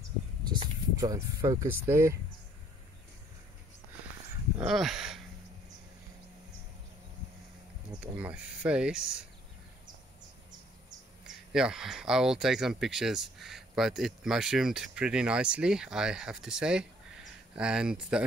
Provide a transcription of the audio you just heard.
Just try and focus there. Not on my face. Yeah, I will take some pictures, but it mushroomed pretty nicely, I have to say. And the